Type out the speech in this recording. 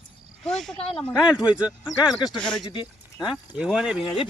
ठोयचं कायला मग? काय ठेवायचं आणि काय कष्ट करायचे ते? हा, हे गोण्या भिण्या.